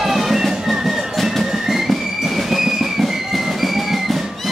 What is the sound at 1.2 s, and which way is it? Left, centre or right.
Music, centre.